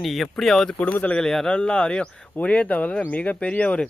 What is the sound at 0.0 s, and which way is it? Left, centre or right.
Speech, centre.